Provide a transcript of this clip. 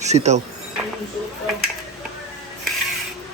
Sitaw.